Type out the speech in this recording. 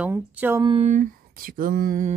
0. 지금.